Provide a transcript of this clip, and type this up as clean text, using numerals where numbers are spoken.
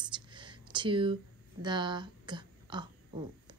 To the g, o.